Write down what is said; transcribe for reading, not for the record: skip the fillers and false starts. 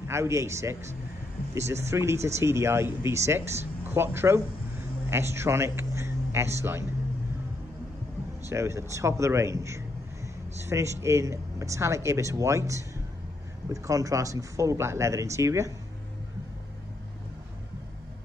Audi A6. This is a 3 litre TDI V6 Quattro S-Tronic S-Line. So it's the top of the range. It's finished in metallic Ibis white with contrasting full black leather interior.